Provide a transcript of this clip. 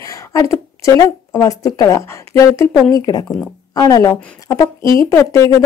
അടുത്ത ചില വസ്തുക്കൾ ജലത്തിൽ പൊങ്ങിക്കിടക്കുന്നു ആണല്ലോ. അപ്പം ഈ പ്രത്യേകത.